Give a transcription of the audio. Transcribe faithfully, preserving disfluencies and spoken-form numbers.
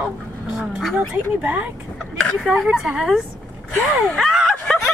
Can y'all take me back? Did you fail your test? Yes.